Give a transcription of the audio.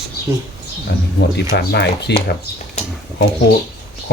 นี่ อันนี้งวดที่ผ่านมา FC ครับ ของปู